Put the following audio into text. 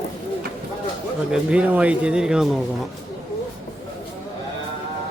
ഗംഭീരമായി ചെയ്തിരിക്കണം നോക്കണം.